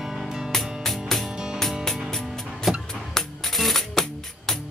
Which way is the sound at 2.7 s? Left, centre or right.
Centre.